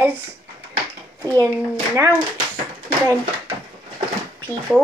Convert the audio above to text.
The announcement people.